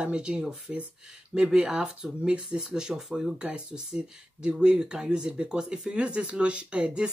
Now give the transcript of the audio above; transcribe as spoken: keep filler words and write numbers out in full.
Damaging your face. Maybe I have to mix this lotion for you guys to see the way you can use it, because if you use this lotion, uh, this.